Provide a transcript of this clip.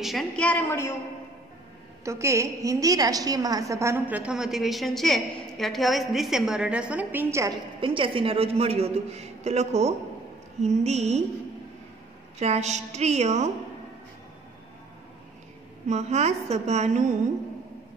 ક્યારે મળ્યું? તો કે હિન્દી રાષ્ટ્રીય મહાસભાનું પ્રથમ અધિવેશન છે એ 28 ડિસેમ્બર 1885ના રોજ મળ્યું હતું. તો લખો, હિન્દી રાષ્ટ્રીય મહાસભાનું.